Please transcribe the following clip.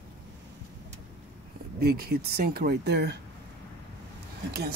A big heat sink right there. You can